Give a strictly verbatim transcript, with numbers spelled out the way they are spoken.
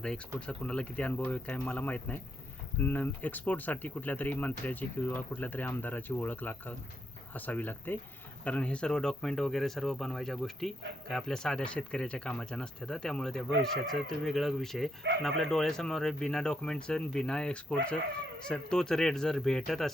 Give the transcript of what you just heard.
आता एक्सपोर्टचा कुणाला किती अनुभव आहे काय मला माहीत नाही, पण एक्सपोर्टसाठी कुठल्या तरी मंत्र्याची किंवा कुठल्या तरी आमदाराची ओळख लाग असावी लागते, कारण हे सर्व डॉक्युमेंट वगैरे सर्व बनवायच्या गोष्टी काय आपल्या साध्या शेतकऱ्याच्या कामाच्या नसतात. त्यामुळे त्या भविष्याचं ते वेगळा विषय, पण आपल्या डोळ्यासमोर आहे, बिना डॉक्युमेंटचं आणि बिना एक्सपोर्टचं सर तोच रेट जर भेटत असेल.